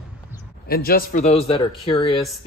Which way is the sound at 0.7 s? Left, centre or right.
Left.